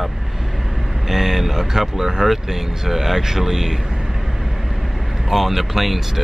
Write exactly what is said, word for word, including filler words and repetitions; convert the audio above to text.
And a couple of her things are actually on the plane still.